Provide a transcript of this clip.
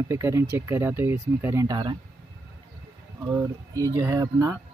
पे current check करा तो इसमें करंट आ रहा है। और ये जो है अपना।